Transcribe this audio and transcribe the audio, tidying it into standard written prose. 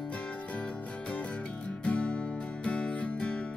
(no speech)